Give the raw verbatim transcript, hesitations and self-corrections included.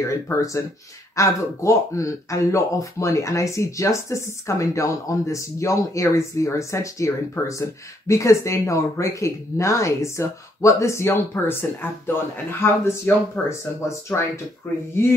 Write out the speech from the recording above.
Person have gotten a lot of money, and I see justice is coming down on this young Aries, Leo, or Sagittarian person because they now recognize what this young person have done and how this young person was trying to create.